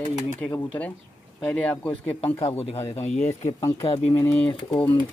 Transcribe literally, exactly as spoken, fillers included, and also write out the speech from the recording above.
ये मीठे कबूतर है। पहले आपको इसके पंख आपको दिखा देता हूँ। ये इसके पंख है, अभी मैंने इसको।